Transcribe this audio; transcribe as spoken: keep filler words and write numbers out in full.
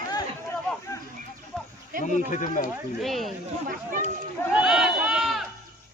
Namung khlai na.